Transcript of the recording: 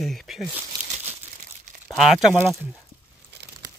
피어요. 바짝 말랐습니다.